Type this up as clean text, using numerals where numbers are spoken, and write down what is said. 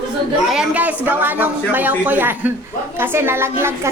Ayan guys, gawa nung bayaw ko yan. Kasi nalaglag kasi.